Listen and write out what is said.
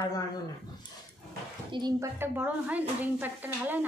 আর মারবো না। রিং প্যাডটা বড় হয়, রিং প্যাডটা ভালো হয় না।